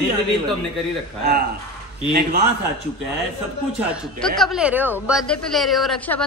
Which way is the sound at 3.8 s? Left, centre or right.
Centre.